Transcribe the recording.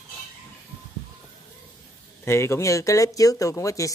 Thì cũng như cái clip trước tôi cũng có chia.